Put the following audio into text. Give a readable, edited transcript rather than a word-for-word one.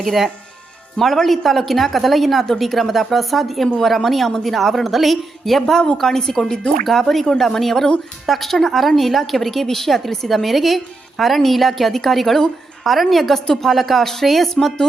ಆಗಿದೆ. ಮಳವಳ್ಳಿ ತಾಲೂಕಿನ ಕದಲಯ್ಯನ ದೊಡ್ಡಿ ಗ್ರಾಮದ ಪ್ರಸಾದ್ ಎಂಬುವರ ಮನೆಯ ಮುಂದಿನ ಆವರಣದಲ್ಲಿ ಹೆಬ್ಬಾವು ಕಾಣಿಸಿಕೊಂಡಿದ್ದು, ಗಾಬರಿಗೊಂಡ ಮನೆಯವರು ತಕ್ಷಣ ಅರಣ್ಯ ಇಲಾಖೆಯವರಿಗೆ ವಿಷಯ ತಿಳಿಸಿದ ಮೇರೆಗೆ ಅರಣ್ಯ ಇಲಾಖೆ ಅಧಿಕಾರಿಗಳು ಅರಣ್ಯ ಗಸ್ತು ಪಾಲಕ ಶ್ರೇಯಸ್ ಮತ್ತು